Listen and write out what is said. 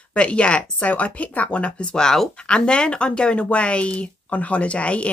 But yeah, so I picked that one up as well. And then I'm going away on holiday.